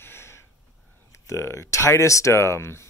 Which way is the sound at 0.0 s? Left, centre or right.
Left.